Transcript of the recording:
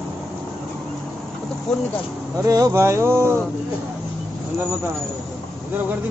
तो फोन निकाल। अरे ओ भाई ओ अंदर मत आना, इधर कर दी।